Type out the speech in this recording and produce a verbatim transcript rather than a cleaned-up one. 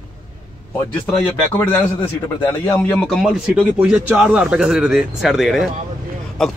और जिस तरह ये बैकों में डिजाइन है, सीटों पर डिजाइन है। ये हम ये मुकम्मल सीटों की पोजीशन चार हज़ार रुपये का सेट दे रहे हैं।